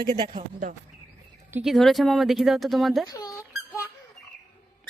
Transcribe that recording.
দেখাও, দাও কি কি ধরেছে মামা, দেখিয়ে দাও তো তোমাদের।